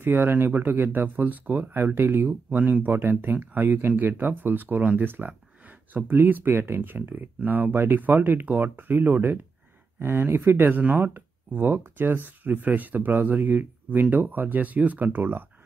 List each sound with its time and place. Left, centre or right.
0.0 s speech: right
2.5 s speech: right